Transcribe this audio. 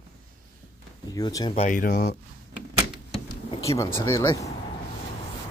यो चाहिँ बाहिर के भन्छ अरे यसलाई?